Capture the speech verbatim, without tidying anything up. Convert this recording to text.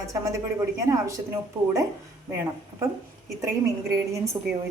ചമ്മന്തിപ്പൊടി പൊടിക്കാൻ ആവശ്യത്തിന് ഉപ്പ് കൂടെ വേണം. അപ്പം ഇത്രയും ഇൻഗ്രീഡിയൻസ് ഉപയോഗിച്ച്.